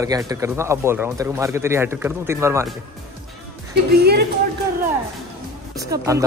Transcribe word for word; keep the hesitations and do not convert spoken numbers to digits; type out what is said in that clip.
के हैट्रिक कर दूंगा। अब बोल रहा हूँ तेरे को मार के तेरी हैट्रिक कर दूँ तीन बार मार के। ये रिकॉर्ड कर रहा है।